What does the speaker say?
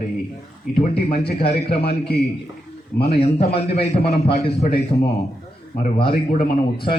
ఇటువంటి మంచి కార్యక్రమానికి మనం ఎంతమంది అయితే మనం పార్టిసిపేట్ అవుతామో మరి వారికి కూడా మనం ఉత్సాహం.